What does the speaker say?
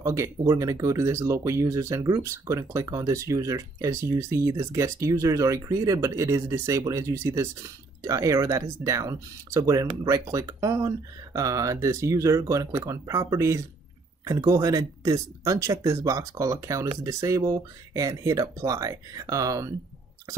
Okay, we're going to go to this local users and groups. Go ahead and click on this user. As you see, this guest user is already created, but it is disabled. As you see this arrow that is down. So go ahead and right click on this user, go ahead and click on properties, and go ahead and uncheck this box called account is disabled and hit apply. So